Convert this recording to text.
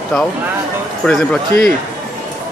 Tal. Por exemplo, aqui.